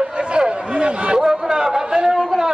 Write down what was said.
動くな、勝手に動くな。